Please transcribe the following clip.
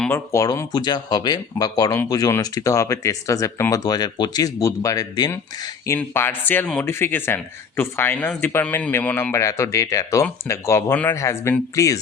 করম পূজা হবে বা করম পুজো অনুষ্ঠিত হবে 3রা সেপ্টেম্বর 2025 বুধবারের দিন। In partial modification to Finance Department memo number এত, ডেট এত, the Governor has been pleased.